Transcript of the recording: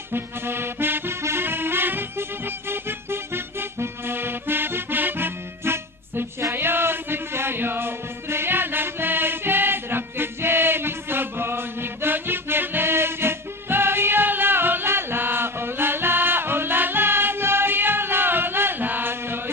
Sypsiajo, sypsiajo, u stryja na chlezie, drapkę wzięli z sobą, nikt do nich nie wlezie. To i ola, ola, la, ola, la, ola, la, to i ola, ola, la, to.